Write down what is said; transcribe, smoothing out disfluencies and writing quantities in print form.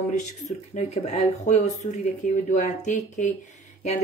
مریشک سوورکردنەوەی کە بە ئاوی خۆیەوە سووری دەکەی و دواتەیکەی یان.